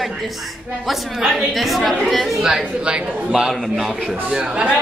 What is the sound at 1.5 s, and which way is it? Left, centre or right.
A man's voice, centre.